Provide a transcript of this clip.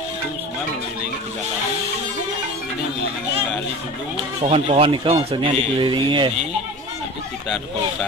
Itu semua mengelilingi tiga kali. Ini mengelilingi tiga kali dulu. Pohon-pohon itu maksudnya dikelilingi ya. Ini nanti kita ke.